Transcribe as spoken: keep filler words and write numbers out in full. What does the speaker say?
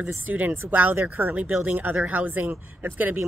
The students while they're currently building other housing that's going to be.